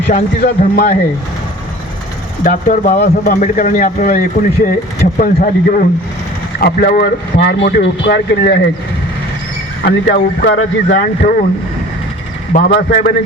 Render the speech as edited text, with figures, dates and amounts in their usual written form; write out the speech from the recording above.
शांतीचा धम्म आहे. डॉक्टर बाबासाहेब आंबेडकरांनी आपल्याला 1956 साली घेऊन आपल्यावर फार मोठे उपकार केलेले आहेत आणि त्या उपकाराची जाण ठेवून बाबासाहेबांनी.